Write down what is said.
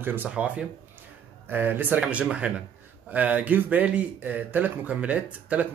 بخير وصحة وعافيه. لسه راجع من الجيم حالا. جه في بالي ثلاث مكملات.